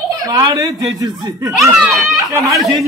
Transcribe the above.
மாடு ஜெயிச்சிருச்சு. மாடு ஜெயிச்சிருச்சு.